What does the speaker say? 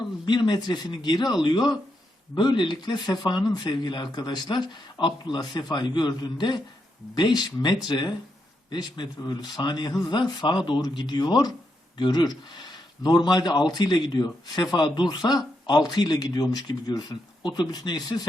1 metresini geri alıyor. Böylelikle Sefa'nın sevgili arkadaşlar, Abdullah Sefa'yı gördüğünde 5 metre 5 metre bölü saniye hızla sağa doğru gidiyor görür. Normalde 6 ile gidiyor. Sefa dursa 6 ile gidiyormuş gibi görürsün. Otobüs neyse.